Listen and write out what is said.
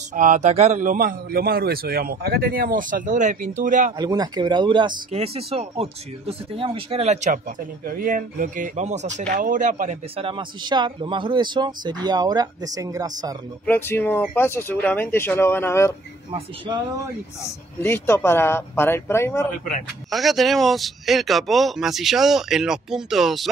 A atacar lo más grueso, digamos. Acá teníamos saltaduras de pintura, algunas quebraduras, que es eso, óxido. Entonces teníamos que llegar a la chapa. Se limpió bien. Lo que vamos a hacer ahora para empezar a masillar lo más grueso sería ahora desengrasarlo. Próximo paso seguramente ya lo van a ver masillado, lijado. Listo para el primer. Para el primer. Acá tenemos el capó masillado en los puntos.